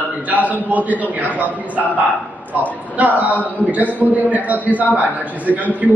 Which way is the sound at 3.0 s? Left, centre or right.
Right.